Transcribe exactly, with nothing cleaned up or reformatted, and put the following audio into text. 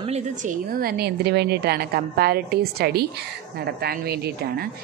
നമ്മളിത് ചെയ്യുന്നത് തന്നെ എന്തിനു വേണ്ടിയിട്ടാണ്? കമ്പാരിറ്റീവ് സ്റ്റഡി നടത്താൻ വേണ്ടിയിട്ടാണ്.